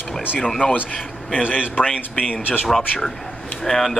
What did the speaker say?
Place. You don't know his brain's being just ruptured. And